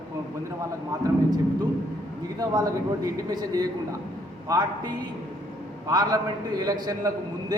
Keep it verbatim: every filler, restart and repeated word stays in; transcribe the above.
పొందిన వాళ్ళకి మాత్రమే చెప్తూ, మిగతా వాళ్ళకి ఎటువంటి ఇంటిమేషన్ చేయకుండా పార్టీ పార్లమెంటు ఎలక్షన్లకు ముందే.